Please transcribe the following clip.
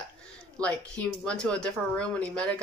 Like, he went to a different room and he met a guy.